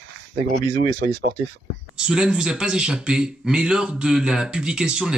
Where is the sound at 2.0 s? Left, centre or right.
Right.